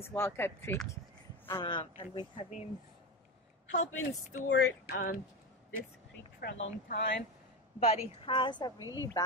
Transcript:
Wildcat Creek, and we have been helping steward this creek for a long time, but it has a really bad